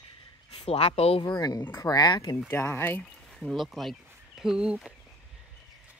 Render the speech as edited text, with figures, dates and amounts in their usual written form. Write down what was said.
Flop over and crack and die and look like poop.